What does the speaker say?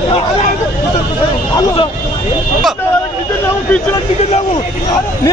నిధులు లేవు, బీసీలకు నిధులు లేవు.